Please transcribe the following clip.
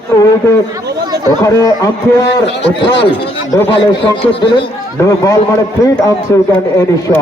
Wicket. ওখানে umpire উজ্জ্বল no বলের সংকেত দিলেন। নো বল মানে fit umpire can any.